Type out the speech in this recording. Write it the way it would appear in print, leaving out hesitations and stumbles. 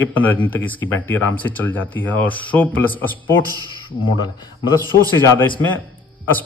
15 दिन तक इसकी बैटरी आराम से चल जाती है। और 100 plus sports model है, मतलब 100 से ज़्यादा इसमें।